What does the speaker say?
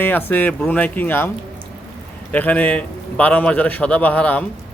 আছে Brunei king আম, এখানে 12 মাস যারা সদাবাহার আম।